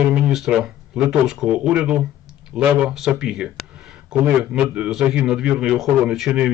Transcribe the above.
Прем'єр-міністра литовського уряду Лева Сапіги, коли загін надвірної охорони чинив